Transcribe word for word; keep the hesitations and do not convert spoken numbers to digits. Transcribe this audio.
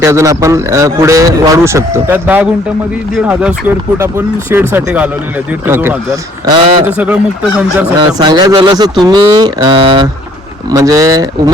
अजून आपण अ, पुढे वाढवू शकतो. त्यात दहा गुंठ्यामध्ये दीड हजार स्क्वेअर फूट आपण शेड साठी घालवलेले आहे, दीड ते दोन हजार. अ, तिथे सगळं मुक्त संचार. अ, सांगायचं झालं तर तुम्ही अ, म्हणजे.